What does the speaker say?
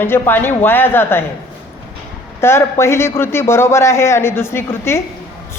म्हणजे पाणी वाया जात आहे. तर पहिली कृती बरोबर आहे आणि दुसरी कृती.